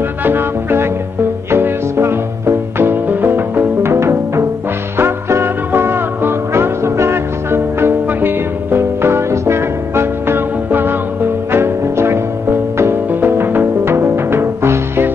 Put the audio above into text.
Than a flag in his skull. After the war, cross the blacks and looked for him to tie his neck, but no one found the man to check.